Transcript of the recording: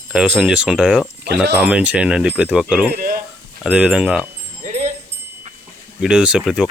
కైవసం చేసుకుంటాయో కింద కామెంట్ చేయండి ప్రతి ఒక్కరూ. అదేవిధంగా వీడియో చూసే ప్రతి ఒక్కరు.